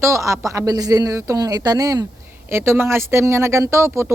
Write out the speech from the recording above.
Ito, apakabilis din ito itong itanim. Ito mga stem niya na ganito,